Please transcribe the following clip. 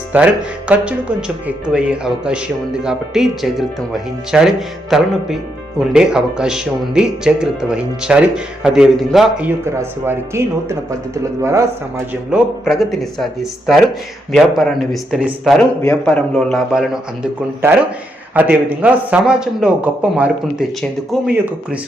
ఖర్చులు కొంచెం ఎక్కువయ్యే అవకాశం ఉంది కాబట్టి జాగ్రత్త వహించాలి. తలనొప్పి ఉండే అవకాశం ఉంది, జాగ్రత్త వహించాలి. అదేవిధంగా ఈ యొక్క రాశి వారికి నూతన పద్ధతుల ద్వారా సమాజంలో ప్రగతిని సాధిస్తారు. వ్యాపారాన్ని విస్తరిస్తారు. వ్యాపారంలో లాభాలను అందుకుంటారు. అదేవిధంగా సమాజంలో గొప్ప మార్పును తెచ్చేందుకు మీ యొక్క కృషి.